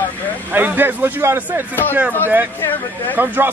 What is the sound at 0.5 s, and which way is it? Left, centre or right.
Speech, right.